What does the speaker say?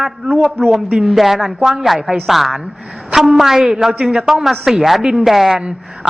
รถรวบรวมดินแดนอันกว้างใหญ่ไพศาลทำไมเราจึงจะต้องมาเสียดินแดน